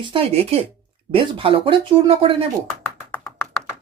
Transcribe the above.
রেখে বেশ ভালো করে চূর্ণ করে নেব।